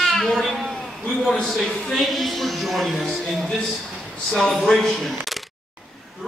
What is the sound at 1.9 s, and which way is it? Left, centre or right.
Speech, centre.